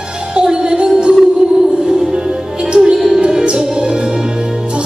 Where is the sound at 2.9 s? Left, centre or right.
Centre.